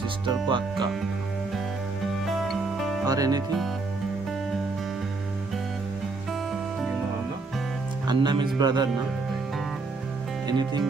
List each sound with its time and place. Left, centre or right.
0.3 s speech: centre
3.1 s speech: centre
8.1 s speech: centre
10.4 s music: centre